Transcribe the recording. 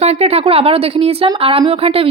কয়েকটা ঠাকুর আবারও দেখে নিয়েছিলাম। আর আমি ওখানটা।